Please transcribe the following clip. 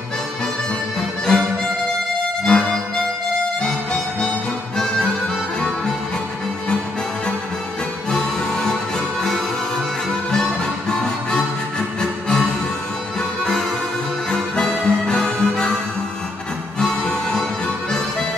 (no speech)